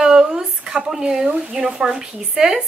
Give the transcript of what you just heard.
Those couple new uniform pieces.